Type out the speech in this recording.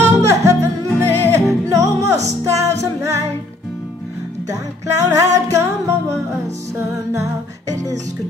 The heavenly, no more stars alight. Dark cloud had come over us, so now it is good.